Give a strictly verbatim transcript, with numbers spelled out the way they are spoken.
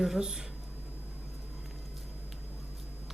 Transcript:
Diyoruz.